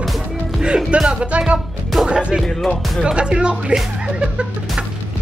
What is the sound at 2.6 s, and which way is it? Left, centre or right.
Speech, centre.